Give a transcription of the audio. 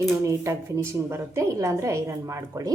ಇನ್ನೂ ನೀಟಾಗಿ ಫಿನಿಶಿಂಗ್ ಬರುತ್ತೆ. ಇಲ್ಲಾಂದರೆ ಐರನ್ ಮಾಡ್ಕೊಳ್ಳಿ.